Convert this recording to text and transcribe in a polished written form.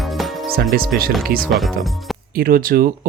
Sunday స్పెషల్కి స్వాగతం. ఈరోజు